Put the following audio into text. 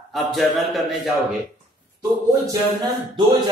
आप जर्नल करने जाओगे तो वो जर्नल दो।